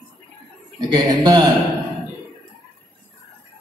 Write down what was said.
Oke, enter.